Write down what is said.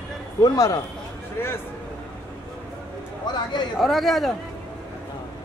कौन मारा? और आगे आ जाओ।